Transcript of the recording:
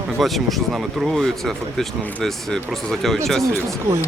Ми бачимо, що з нами торгуються, фактично десь просто затягують час і все.